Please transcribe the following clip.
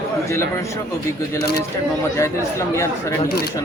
জেলা প্রশাসক ও বিজ্ঞ জেলা ম্যাজিস্ট্রেট মোহাম্মদ জাহিদুল ইসলাম মিয়া স্যারের নির্দেশনা।